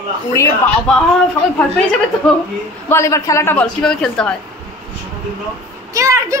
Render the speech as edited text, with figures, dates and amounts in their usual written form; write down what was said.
ওরে বাবা, সবাই ভয় পেয়ে যাবে তো। বল এবার খেলাটা বল, কিভাবে খেলতে হয়? কেউ একজন।